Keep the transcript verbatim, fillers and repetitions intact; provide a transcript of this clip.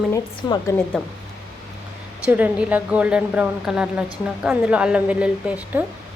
Minutes మగ్గనిద్దాం. చూడండి, ఇలా golden brown కలర్లో వచ్చినాక అందులో అల్లం వెల్లుల్లి పేస్ట్.